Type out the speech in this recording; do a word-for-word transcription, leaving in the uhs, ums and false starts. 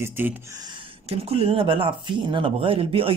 state؟ كان كل اللي أنا بلعب فيه ان أنا بغير ال PI.